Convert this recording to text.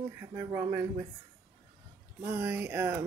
I have my ramen with my